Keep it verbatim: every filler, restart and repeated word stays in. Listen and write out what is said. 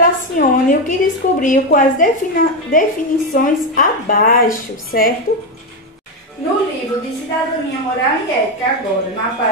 Relacione o que descobriu com as definições abaixo, certo? No livro de Cidadania Moral e Ética, agora, na página